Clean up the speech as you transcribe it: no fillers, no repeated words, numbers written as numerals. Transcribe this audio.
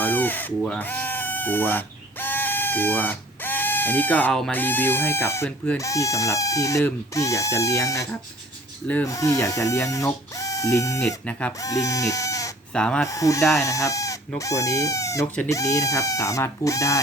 ลูกกลัว กลัว กลัว อันนี้ก็เอามารีวิวให้กับเพื่อนๆที่สำหรับที่เริ่มที่อยากจะเลี้ยงนะครับ เริ่มที่อยากจะเลี้ยงนกลิงเน็ตนะครับลิงเน็ตสามารถพูดได้นะครับ นกตัวนี้นกชนิดนี้นะครับ สามารถพูดได้